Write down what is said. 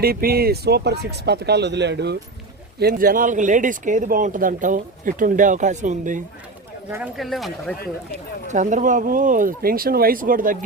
TDP super 6 పథకాలు వదిలాడు. ఏం జనాలకు లేడీస్కి ఏది బాగుంటుంది అంటావు? ఎట్టుండే అవకాశం ఉంది? జగన్కి వెళ్ళే ఉంటారు ఎక్కువగా. చంద్రబాబు పెన్షన్ వయసు కూడా తగ్గి.